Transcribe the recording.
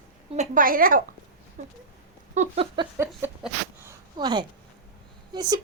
ไม่ไปแล้ว ไม่ สิ